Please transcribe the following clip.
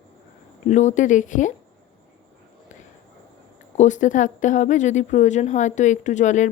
লোতে রেখে কষতে থাকতে হবে। যদি প্রয়োজন হয় তো একটু জলের।